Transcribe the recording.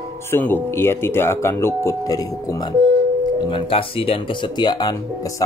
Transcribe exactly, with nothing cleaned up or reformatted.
Sungguh ia tidak akan luput dari hukuman. Dengan kasih dan kesetiaan,